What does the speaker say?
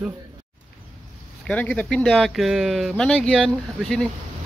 Sekarang kita pindah ke mana, Gian? Habis ini?